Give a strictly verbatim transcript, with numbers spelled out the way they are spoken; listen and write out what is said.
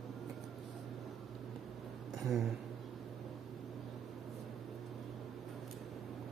Hmm.